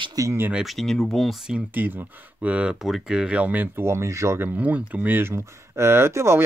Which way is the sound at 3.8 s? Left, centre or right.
Right.